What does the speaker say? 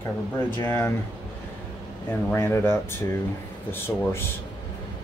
Covered bridge in and ran it up to the source.